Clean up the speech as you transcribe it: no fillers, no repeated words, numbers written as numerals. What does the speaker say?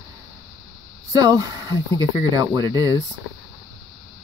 So, I think I figured out what it is.